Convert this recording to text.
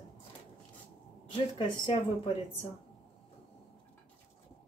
Жидкость вся выпарится.